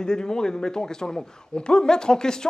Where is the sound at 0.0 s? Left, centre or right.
Centre.